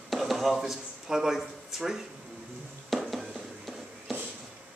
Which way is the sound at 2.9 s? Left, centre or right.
Centre.